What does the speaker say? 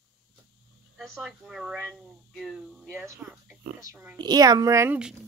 That's like meringue. Yeah, that's meringue. Yeah, meringue.